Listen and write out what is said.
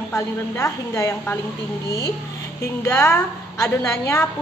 Paling rendah hingga yang paling tinggi, hingga adonannya.